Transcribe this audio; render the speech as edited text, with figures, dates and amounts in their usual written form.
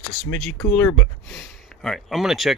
It's a smidgy cooler, but all right, I'm gonna check.